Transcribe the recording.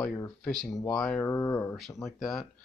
Your fishing wire or something like that.